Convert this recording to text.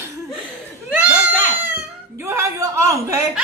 Don't that. You have your own, okay?